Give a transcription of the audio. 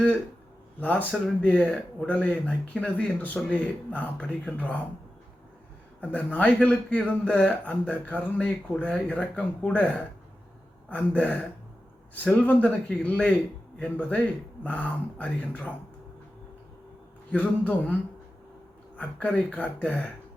லாசருடைய உடலை நக்கினது என்று சொல்லி நாம் படிக்கின்றோம். அந்த நாய்களுக்கு இருந்த அந்த கருணை கூட, இரக்கம் கூட அந்த செல்வந்தனுக்கு இல்லை என்பதை நாம் அறிகின்றோம். இருந்தும் அக்கறை காட்ட.